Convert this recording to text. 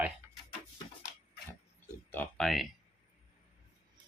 ครับ สูตรต่อไป